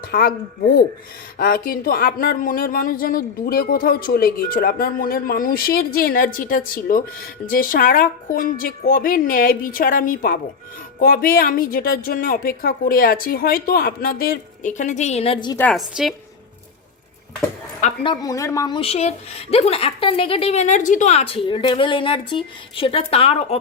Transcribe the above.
থাকবো। কিন্তু আপনার মনের মানুষ যেন দূরে কোথাও চলে গিয়েছিল। আপনার মনের মানুষের যে এনার্জিটা ছিল যে সারাক্ষণ যে কবে ন্যায় বিচার আমি পাবো, কবে আমি যেটার জন্য অপেক্ষা করে আছি। হয়তো আপনাদের এখানে যে এনার্জিটা আসছে আপনার মনের মানুষের, দেখুন একটা নেগেটিভ এনার্জি তো আছে, ডেভিল এনার্জি, সেটা তার।